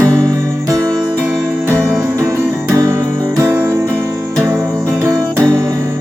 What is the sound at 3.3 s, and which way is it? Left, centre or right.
Music, right.